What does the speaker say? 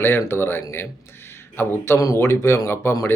விளையாண்டுட்டு வர்றாங்க. அப்போ உத்தமன் ஓடி போய் அவங்க அப்பா மடியில்.